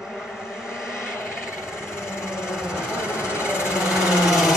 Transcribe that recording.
(no speech)